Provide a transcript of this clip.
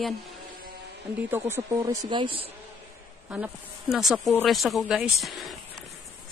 Yan. Andito ako sa forest, guys. Hanap, nasa forest ako, guys.